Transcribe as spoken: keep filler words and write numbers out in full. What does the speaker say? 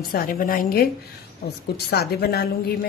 सारे बनाएंगे और कुछ सादे बना लूंगी मैं।